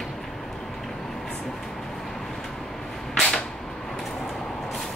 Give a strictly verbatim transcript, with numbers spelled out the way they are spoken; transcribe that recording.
(no speech)